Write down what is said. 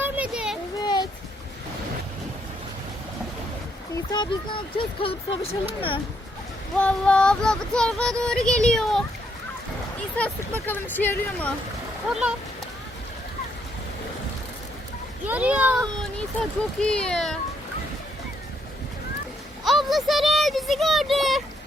Görmedi. Evet. Nisa, biz ne yapacağız? Kalıp savaşalım mı? Vallahi abla bu tarafa doğru geliyor. Nisa, sık bakalım işe yarıyor mu? Tamam. Yarıyor. Oo, Nisa çok iyi. Abla sarı el bizi gördü.